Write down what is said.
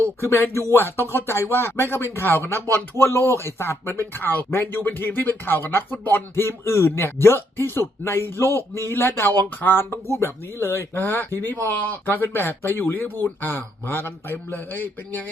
คือแมนยูอ่ะต้องเข้าใจว่าแม่งก็เป็นข่าวกับนักบอลทั่วโลกไอ้สัตว์มันเป็นข่าวแมนยูเป็นทีมที่เป็นข่าวกับนักฟุตบอลทีมอื่นเนี่ยเยอะที่สุดในโลกนี้และดาวอังคารต้องพูดแบบนี้เลยนะฮะทีนี้พอกราเฟนแบร์กไปอยู่ลิเวอร์พูลมากันเต็มเลยเอ้ยเป็นไง